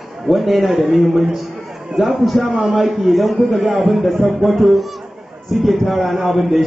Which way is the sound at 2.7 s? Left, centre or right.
Centre.